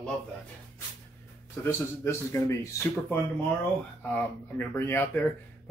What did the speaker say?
Love that. So this is going to be super fun tomorrow. I'm going to bring you out there.